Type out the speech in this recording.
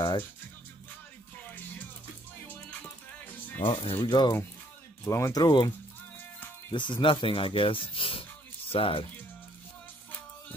Oh, here we go. Blowing through them. This is nothing, I guess. Sad.